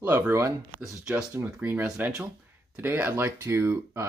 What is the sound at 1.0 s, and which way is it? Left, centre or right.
Speech, centre.